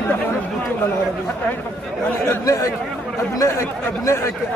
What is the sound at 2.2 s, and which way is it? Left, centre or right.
Speech, left.